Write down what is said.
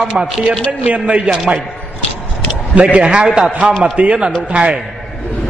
ម្មទាននឹងមានន័យយ៉ាងម៉េច ដែលគេហៅថាធម្មទានអនុថែ?